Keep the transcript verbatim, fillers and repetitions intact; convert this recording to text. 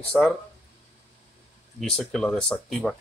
Dice que la desactiva.